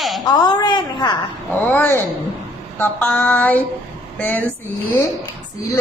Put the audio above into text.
Orange ค่ะ Orange ต่อไปเป็นสีเห